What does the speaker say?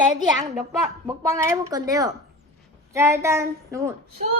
레드양 먹방을 해볼 건데요. 자, 일단 너무.